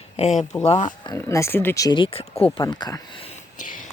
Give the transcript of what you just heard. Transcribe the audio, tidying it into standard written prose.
Була на слідучий рік копанка.